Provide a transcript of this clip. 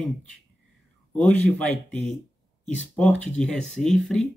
Hoje vai ter Sport de Recife.